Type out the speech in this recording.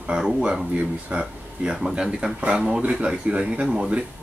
Ruang, dia bisa ya menggantikan peran Modric lah istilahnya. Kan Modric.